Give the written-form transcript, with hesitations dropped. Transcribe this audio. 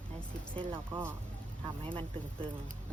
ได้10 เส้นเราก็ทำให้มันตึงๆ